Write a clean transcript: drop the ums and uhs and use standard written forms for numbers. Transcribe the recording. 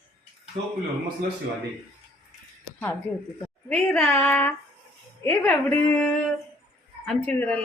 तो फुलं मसलं शिवाले. हा, घेऊ तिथं. वीरा, ए बाबडू, आमच्या वीराला.